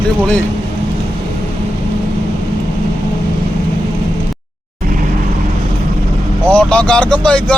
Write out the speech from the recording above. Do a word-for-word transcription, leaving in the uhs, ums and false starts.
അടിപൊളി. ഓട്ടോക്കാർക്കും ബൈക്ക്.